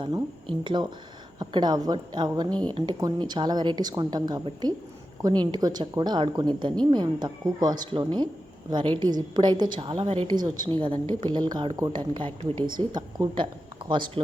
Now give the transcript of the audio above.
ఇంట్లో అక్కడ అవ్వని అంటే కొన్ని చాలా వెరైటీస్ కొంటాం కాబట్టి కొన్ని ఇంటికి వచ్చాక కూడా ఆడుకునిద్దని మేము తక్కువ కాస్ట్లోనే వెరైటీస్, ఇప్పుడైతే చాలా వెరైటీస్ వచ్చినాయి కదండి పిల్లలకి ఆడుకోవటానికి యాక్టివిటీస్ తక్కువ కాస్ట్లో.